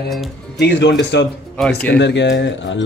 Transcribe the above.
Please don't disturb. इसके अंदर क्या है?